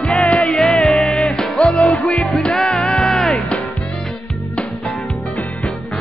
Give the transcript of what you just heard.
Yeah, yeah, all those weeping eyes.